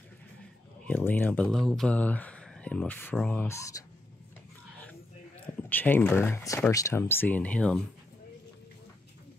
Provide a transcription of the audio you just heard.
Yelena Belova, Emma Frost, Chamber. It's the first time seeing him.